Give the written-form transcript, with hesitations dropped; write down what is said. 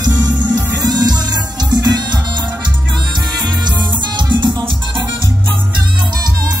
El cuerpo pega, que ojitos bonitos, ojitos que provocan.